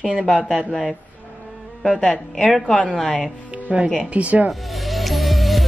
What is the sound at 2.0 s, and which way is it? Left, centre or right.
A woman's voice, centre.